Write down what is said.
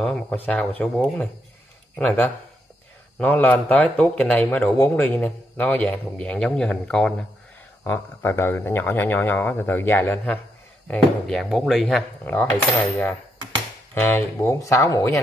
Đó, một con sao và số 4 này. Cái này ta nó lên tới tuốt trên đây mới đủ 4 ly nè. Nó dạng thuộc dạng giống như hình con nè. Đó, từ từ nó nhỏ nhỏ nhỏ nhỏ từ từ dài lên ha. Đây thuộc dạng 4 ly ha. Đó thì cái này 2 4 6 mũi nha.